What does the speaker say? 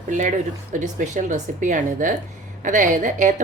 പിള്ളയുടെ ഒരു സ്പെഷ്യൽ റെസിപ്പിയാണിത്. അതായത്.